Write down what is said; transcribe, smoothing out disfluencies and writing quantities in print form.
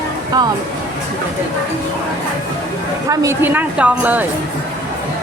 อ๋อ ถ้ามีที่นั่งจองเลย